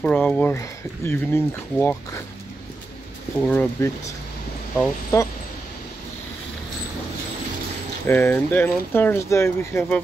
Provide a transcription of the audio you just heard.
For our evening walk for a bit out. And then on Thursday we have a